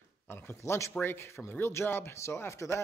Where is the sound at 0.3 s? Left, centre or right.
Left.